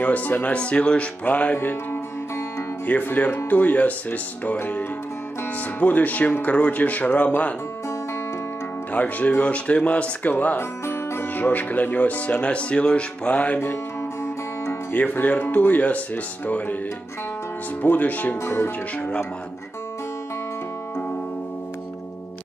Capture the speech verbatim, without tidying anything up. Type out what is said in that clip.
Насилуешь память и, флиртуя с историей, с будущим крутишь роман. Так живешь ты, Москва, лжешь, клянешься, насилуешь память и, флиртуя с историей, с будущим крутишь роман.